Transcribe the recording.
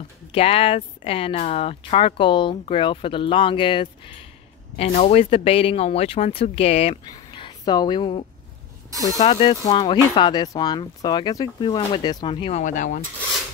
Gas and a charcoal grill for the longest, and always debating on which one to get. So we saw this one. Well, he saw this one. So I guess we went with this one. He went with that one.